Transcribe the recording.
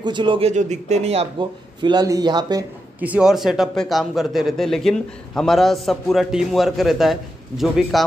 कुछ लोग हैं जो दिखते नहीं आपको, फिलहाल यहाँ पे किसी और सेटअप पे काम करते रहते हैं, लेकिन हमारा सब पूरा टीम वर्क रहता है। जो भी काम।